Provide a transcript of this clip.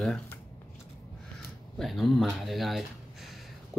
Beh, non male, dai.